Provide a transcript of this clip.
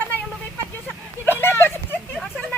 Na yung lumipad yun sa kinilas. Asan na?